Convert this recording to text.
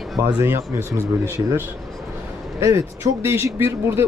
Bazen yapmıyorsunuz böyle şeyler. Evet, çok değişik bir burada.